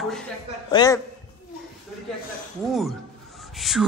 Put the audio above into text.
ओए।